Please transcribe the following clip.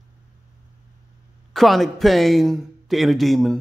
Chronic Pain, the Inner Demon.